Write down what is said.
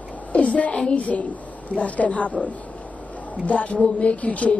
Is there anything that can happen that will make you change?